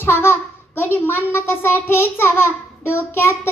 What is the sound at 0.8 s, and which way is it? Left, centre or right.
A child's voice, left.